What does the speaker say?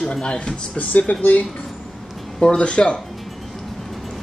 A knife specifically for the show.